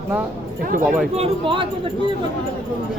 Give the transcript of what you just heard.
না একটু বাবা একটু।